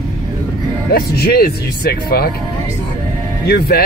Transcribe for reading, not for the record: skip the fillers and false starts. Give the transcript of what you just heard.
That's jizz, you sick fuck. You're